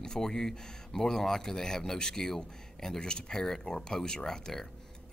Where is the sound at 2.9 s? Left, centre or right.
Left.